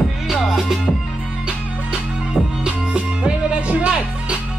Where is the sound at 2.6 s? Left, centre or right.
Right.